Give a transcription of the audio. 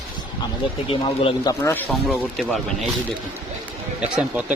আমাদের থেকে এই মালগুলো কিন্তু আপনারা সংগ্রহ করতে পারবেন। এই যে দেখুন, দেখছেন প্রত্যেক।